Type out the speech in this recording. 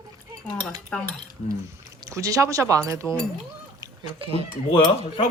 와, 맛있다. 굳이 샤브샤브 안 해도 이렇게. 뭐야?